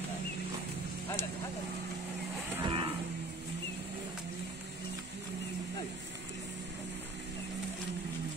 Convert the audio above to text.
(no speech)